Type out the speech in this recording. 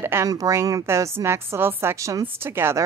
And bring those next little sections together.